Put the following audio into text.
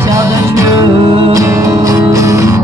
Tell the truth.